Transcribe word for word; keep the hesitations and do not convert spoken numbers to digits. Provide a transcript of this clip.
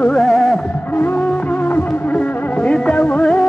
ಹಿತವು.